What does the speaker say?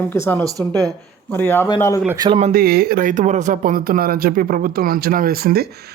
కిసాన్ వస్తుంటే మరి 54 లక్షల మంది రైతు భరోసా పొందుతున్నారని చెప్పి ప్రభుత్వం అంచనా వేసింది.